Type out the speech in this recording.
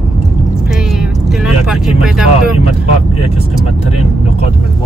دلان پارکینگ پیدا کدو. قیمت پارک یکی از قیمت‌ترین نقاط ملبورن.